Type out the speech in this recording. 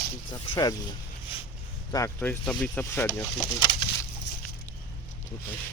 Tablica przednia. Tak, to jest tablica przednia. Tutaj. Tutaj.